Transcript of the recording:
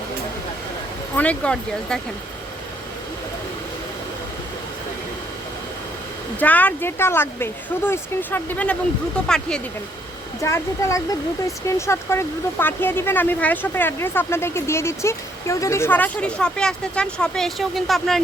অনেক গর্জিয়াস। দেখেন, যার যেটা লাগবে শুধু স্ক্রিনশট দিবেন এবং দ্রুত পাঠিয়ে দিবেন। যার যেটা লাগবে দ্রুত স্ক্রিনশট করে দ্রুত পাঠিয়ে দিবেন। আমি ভাইয়ের শপের অ্যাড্রেস আপনাদেরকে দিয়ে দিচ্ছি। কেউ যদি সরাসরি শপে আসতে চান, শপে এসেও কিন্তু আপনারা।